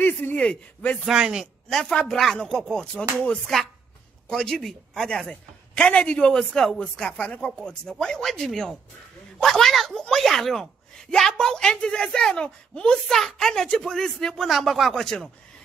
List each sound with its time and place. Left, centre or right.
0.0 s a man's voice: left
1.2 s a man's voice: centre
1.7 s a woman's voice: centre
2.7 s a sound: centre
4.3 s a woman's voice: centre
5.3 s a woman's voice: left
7.2 s a sound: left
8.0 s a woman's voice: centre
13.1 s a woman's voice: centre
14.5 s speech: centre